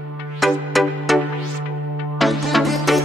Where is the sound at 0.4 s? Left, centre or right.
Centre.